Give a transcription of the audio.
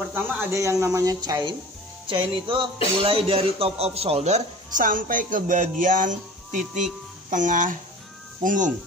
Pertama ada yang namanya chain. Chain itu mulai dari top of shoulder sampai ke bagian titik tengah punggung.